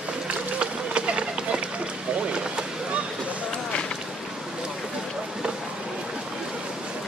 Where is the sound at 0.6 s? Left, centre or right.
Right.